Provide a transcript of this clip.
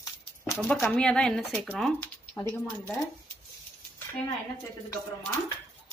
ரொம்ப கம்மியாக தான் எண்ணெய் சேர்க்குறோம், அதிகமாக இல்லை. தேங்காய் எண்ணெய் சேர்த்ததுக்கப்புறமா.